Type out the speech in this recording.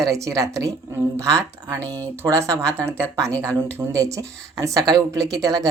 करायची रात्री भात आणि थोडासा भात आणि त्यात पाणी घालून ठेवून द्यायचे आणि सकाळी उठलं की त्याला.